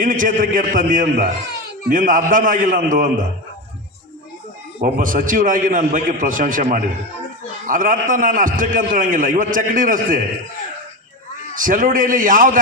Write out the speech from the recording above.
ನಿನ್ನ ಕ್ಷೇತ್ರಕ್ಕೆ ತಂದಿ ಅಂದ, ನಿನ್ನ ಅರ್ಧನೂ ಆಗಿಲ್ಲ ಅಂದು ಅಂದ. ಒಬ್ಬ ಸಚಿವರಾಗಿ ನನ್ನ ಬಗ್ಗೆ ಪ್ರಶಂಸೆ ಮಾಡಿದ್ರು. ಅದರ ಅರ್ಥ ನಾನು ಅಷ್ಟಕ್ಕಂತ ಹೇಳಂಗಿಲ್ಲ. ಇವತ್ತು ಚಕಡಿ ರಸ್ತೆ ಶೆಲುಡಿಯಲ್ಲಿ ಯಾವ್ದು.